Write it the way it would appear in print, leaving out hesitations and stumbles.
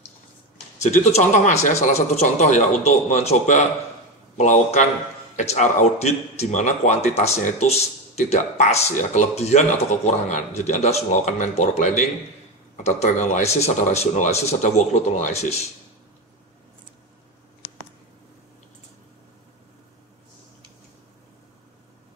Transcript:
Jadi itu contoh Mas ya, salah satu contoh ya untuk mencoba melakukan HR audit di mana kuantitasnya itu tidak pas ya, kelebihan atau kekurangan. Jadi Anda harus melakukan manpower planning, ada trend analysis, ada ratio analysis, ada workload analysis.